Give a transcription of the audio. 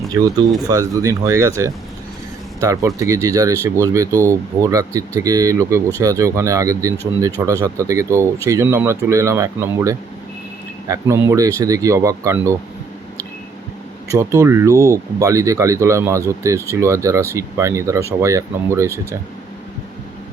যেহেতু ফার্স্ট দুদিন হয়ে গেছে, তারপর থেকে যে যার এসে বসবে। তো ভোর রাত্রির থেকে লোকে বসে আছে ওখানে, আগের দিন সন্ধ্যে 6টা 7টা থেকে। তো সেই জন্য আমরা চলে এলাম 1 নম্বরে। 1 নম্বরে এসে দেখি অবাক কাণ্ড, যত লোক বালিতে কালীতলায় মাছ ধরতে এসেছিলো আর যারা সিট পায়নি তারা সবাই 1 নম্বরে এসেছে।